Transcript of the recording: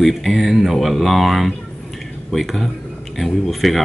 Sleep in, no alarm. Wake up, and we will figure out.